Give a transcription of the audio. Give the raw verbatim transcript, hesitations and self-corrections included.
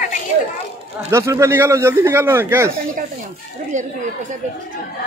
दस रुपये निकालो, जल्दी निकालो ना कैश। निकालते हैं, रुकिए रुकिए, पैसा दे।